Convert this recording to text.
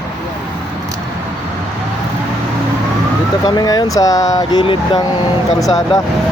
Dito kami ngayon sa gilid ng kalsada.